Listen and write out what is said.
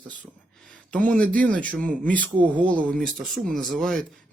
Суми. Тому не дивно, чому міського голову міста Суми називають.